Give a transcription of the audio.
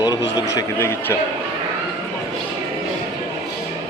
Doğru hızlı bir şekilde gideceğim.